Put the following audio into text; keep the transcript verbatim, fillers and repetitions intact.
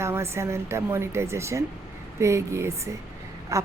আমার চ্যানেলটা মনিটাইজেশন পেয়ে গিয়েছে।